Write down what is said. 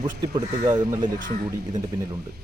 പുഷ്ടിപ്പെടുത്തുക എന്നുള്ള ലക്ഷ്യം കൂടി ഇതിന്റെ പിന്നിലുണ്ട്.